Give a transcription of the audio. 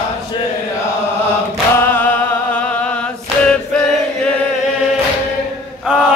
अब्बास पे ये।